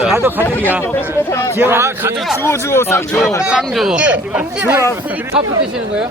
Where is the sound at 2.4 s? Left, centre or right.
Left.